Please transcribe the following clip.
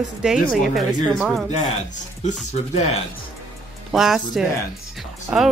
Daily if it was for mom. For the dads. This is for the dads. Plastic. This is for the dads. Oh,